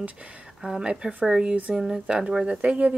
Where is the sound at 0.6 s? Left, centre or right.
Centre.